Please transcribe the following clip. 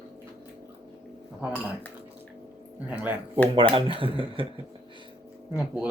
กะเพรามันหน่อย มันแห้งแล้ง ปรุงบ่ทัน มันปลูก